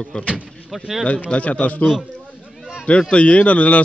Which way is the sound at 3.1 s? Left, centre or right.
Left.